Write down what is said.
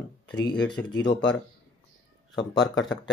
3860 पर संपर्क कर सकते।